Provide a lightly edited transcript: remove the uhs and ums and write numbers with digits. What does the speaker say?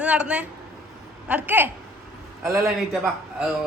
നടന്നേ, നടക്കേ. അല്ലല്ല, എണീറ്റ ബാ.